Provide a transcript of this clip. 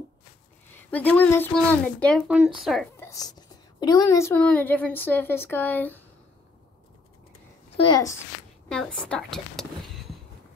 We're doing this one on a different surface. We're doing this one on a different surface, guys. So yes, now let's start it.